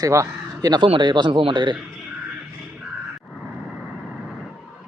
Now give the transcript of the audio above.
சரி வா, சரி நான் ஃபோன் பண்ணுறேன், பசங்க ஃபோன் பண்ணுறேன் இரு.